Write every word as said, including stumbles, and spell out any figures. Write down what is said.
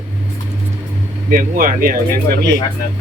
เลี้ยงงัวเลี้ยงหยังก็มี พัดนะ